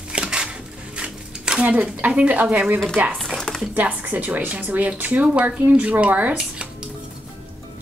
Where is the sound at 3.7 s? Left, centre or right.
Right.